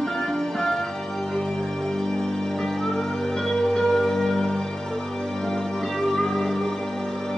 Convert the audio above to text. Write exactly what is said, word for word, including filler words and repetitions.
(no speech)